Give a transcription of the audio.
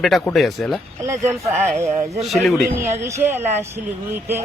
বেটা কোথায় আছে এলা? এলা শিলিগুড়ি। নিয়ে গেছে, এলা শিলিগুড়িতে।